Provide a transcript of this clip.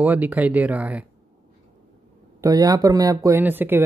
हुआ दिखाई दे रहा है। तो यहाँ पर मैं आपको NSA के।